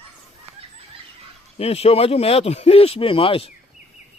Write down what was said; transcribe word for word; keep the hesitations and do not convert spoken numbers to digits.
Encheu mais de um metro. Ixi, bem mais.